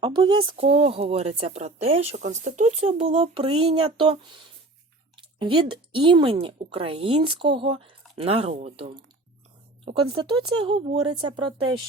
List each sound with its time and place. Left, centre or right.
0.0 s a woman's voice: right